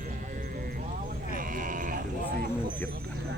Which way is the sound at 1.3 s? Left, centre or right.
Right.